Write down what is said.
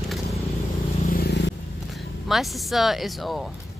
My sister is all.